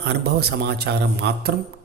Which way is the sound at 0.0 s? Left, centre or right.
Right.